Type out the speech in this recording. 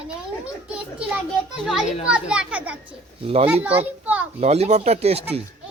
এমনি টেস্টি লাগে। এটা ললিপপ দেখা যাচ্ছে। Lollipop, ললিপপটা tasty.